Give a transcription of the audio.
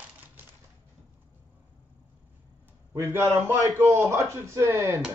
We've got a Michael Hutchinson.